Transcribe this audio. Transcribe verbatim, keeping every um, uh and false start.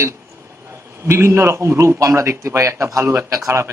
বিভিন্ন রকম রূপ আমরা দেখতে পাই, একটা ভালো, একটা খারাপ।